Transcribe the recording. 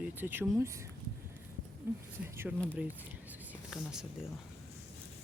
Це чомусь. Ну, це чорнобривці сусідка насадила.